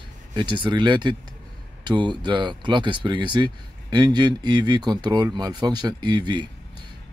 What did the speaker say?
It is related to the clock spring. You see, engine EV control malfunction EV.